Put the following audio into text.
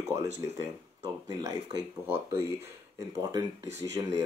College लेते हैं तो आप अपनी लाइफ का एक बहुत ही इंपॉर्टेंट डिसीजन ले।